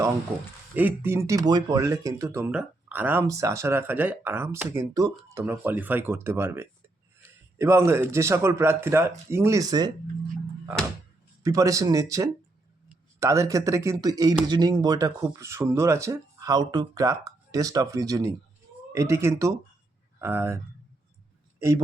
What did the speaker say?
অঙ্ক, এই তিনটি বই পড়লে কিন্তু তোমরা আরামসে, আশা রাখা যায় আরামসে কিন্তু তোমরা কোয়ালিফাই করতে পারবে। এবং যে সকল প্রার্থীরা ইংলিশে প্রিপারেশন নিচ্ছেন, তাদের ক্ষেত্রে কিন্তু এই রিজনিং বইটা খুব সুন্দর আছে, How to Crack Test of Reasoning। এটি কিন্তু এই।